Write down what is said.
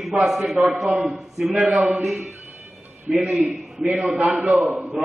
Bigbasket.com సిమిలర్గా ఉంది. నేను దాంట్లో.